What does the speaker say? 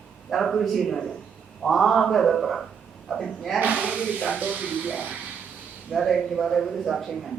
തലക്കുരിശിനല്ല ആകെ വെപ്രാളം. അപ്പം ഞാൻ ടിവിയിൽ കണ്ടുകൊണ്ടിരിക്കുകയാണ്, വേറെ എനിക്ക് വേറെ ഒരു സാക്ഷ്യം വേണ്ട.